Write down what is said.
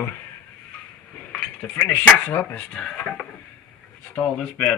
To finish this up is to install this bad